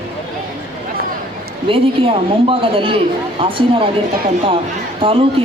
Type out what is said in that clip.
ವೇದಿಕೆಯ ಮುಂಭಾಗದಲ್ಲಿ ಆಸೀನರಾಗಿರ್ತಕ್ಕಂಥ ತಾಲೂಕಿನ.